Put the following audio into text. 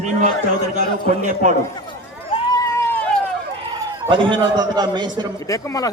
శ్రీనివాస్ చౌదరి గారు కొండేపాడు. 15వ జతగా మేస్త్రి.